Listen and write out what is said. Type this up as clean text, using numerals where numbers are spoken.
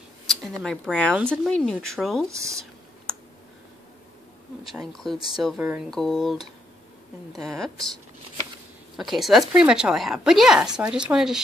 And then my browns and my neutrals, which I include silver and gold in that. Okay, so that's pretty much all I have. But yeah, so I just wanted to